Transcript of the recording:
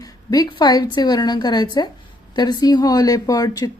Big फाईव्हचे वर्णन करायचे. तर सिंह, लेपर्ड, चित्ता.